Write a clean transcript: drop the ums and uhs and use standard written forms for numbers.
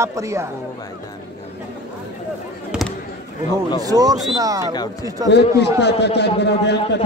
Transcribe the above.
परिया। ओहो, ईश्वर सुनार उत्कृष्ट। उत्कृष्ट चेकआउट गराउँदै अङ्क।